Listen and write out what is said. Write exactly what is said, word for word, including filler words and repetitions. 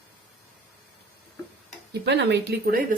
இப்போ நம்ம இட்லி கூட இதை